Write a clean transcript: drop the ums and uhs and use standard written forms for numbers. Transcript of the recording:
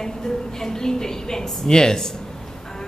Handling the events. Yes.